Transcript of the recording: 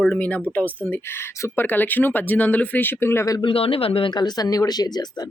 Gold Meena బుట్ట వస్తుంది. Super collection. 1800 free షిప్పింగ్లో అవైలబుల్గా ఉన్నాయి. One by one colours అన్ని కూడా షేర్ చేస్తాను.